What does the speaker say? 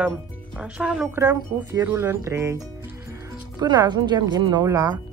Așa lucrăm cu firul în 3 până ajungem din nou la